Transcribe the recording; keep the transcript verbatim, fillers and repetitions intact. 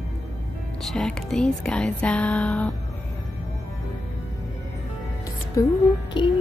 Check these guys out. Spooky.